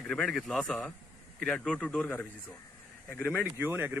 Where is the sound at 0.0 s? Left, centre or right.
Centre.